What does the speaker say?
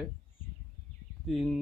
3।